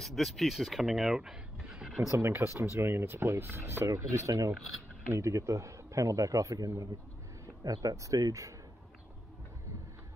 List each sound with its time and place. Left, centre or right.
0.0 s speech: centre
2.0 s speech: right